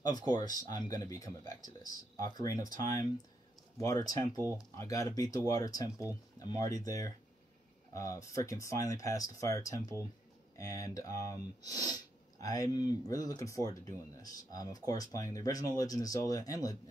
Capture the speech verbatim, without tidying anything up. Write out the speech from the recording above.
Of course, I'm gonna be coming back to this. Ocarina of Time, Water Temple. I gotta beat the Water Temple. I'm already there. Uh, freaking finally passed the Fire Temple. And um, I'm really looking forward to doing this. Um, of course, playing the original Legend of Zelda and Le-